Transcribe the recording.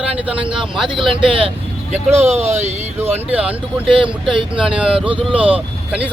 రానితనంగా మాదిగలంటే ఎక్కడో వీళ్ళు అంటే అంటుకుంటే ముట్ట అవుతుంది అనే రోజుల్లో కనీసం.